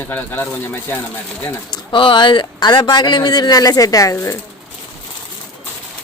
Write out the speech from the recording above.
Colour கொஞ்சம் மேட்சான மாதிரி இருக்கு என்ன? ஓ, அது அதை பார்க்கல, இது நல்லா செட் ஆகுது.